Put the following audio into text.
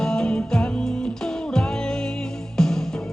างกันเท่าไร